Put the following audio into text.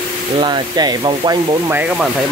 Là chạy vòng quanh bốn mé, các bạn thấy.